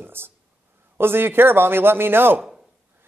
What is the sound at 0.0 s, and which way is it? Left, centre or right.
A man's voice, right.